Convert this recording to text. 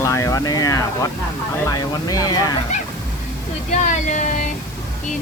อะไรวะเนี่ยวัดอะไรวะเนี่ย สุดยอดเลย กิน